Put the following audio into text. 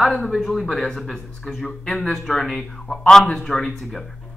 Not individually, but as a business, because you're in this journey or on this journey together.